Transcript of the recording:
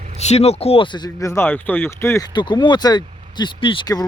Сінокоси, не знаю, хто кому це ті спічки.